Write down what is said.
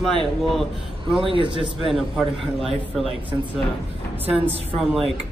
Rolling has just been a part of my life for like since from like